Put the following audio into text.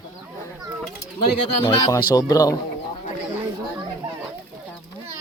Dami pa nga sobra oh.